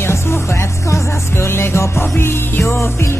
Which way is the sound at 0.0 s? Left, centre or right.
Left.